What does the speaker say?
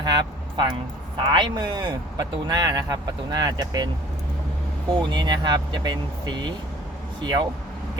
ครับ ฝั่งซ้ายมือประตูหน้านะครับ ประตูหน้าจะเป็น คู่นี้นะครับ จะเป็นสีเขียว